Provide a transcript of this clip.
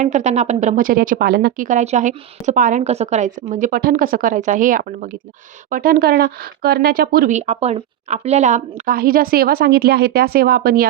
करताना आपण ब्रह्मचर्याचे पालन नक्की करायचे आहे. त्याचं पारायण कसं करायचं म्हणजे पठण कसं करायचं हे आपण बघितलं. पठण करण्याच्या पूर्वी आपण आपल्याला काही ज्या सेवा सांगितल्या आहेत त्या सेवा आपण या.